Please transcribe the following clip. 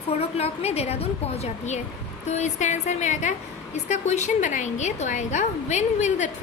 4 o'clock में देहरादून पहुंच जाती है। तो इसका आंसर में आएगा, इसका क्वेश्चन बनाएंगे तो आएगा when will the